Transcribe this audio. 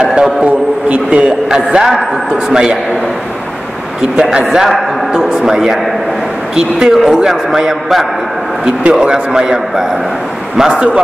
Ataupun kita azam untuk semayang. Kita azam untuk semayang. Kita orang semayang bang ni, kita orang semayang bang, masuk.